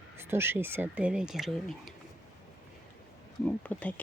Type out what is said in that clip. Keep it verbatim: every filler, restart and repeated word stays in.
сто шістдесят дев'ять гривень. Ну, по такій.